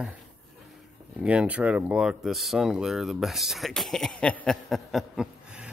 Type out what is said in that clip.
Again, try to block this sun glare the best I can.